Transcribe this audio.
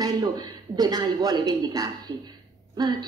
Denai vuole vendicarsi, ma